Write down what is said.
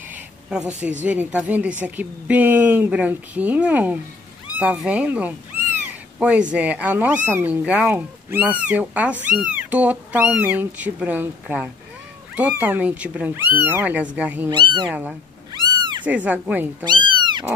Pra vocês verem, tá vendo esse aqui bem branquinho? Tá vendo? Pois é, a nossa mingau nasceu assim, totalmente branca. Totalmente branquinha. Olha as garrinhas dela. Vocês aguentam?